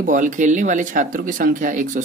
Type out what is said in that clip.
Ball खेलने वाले छात्रों की संख्या 100।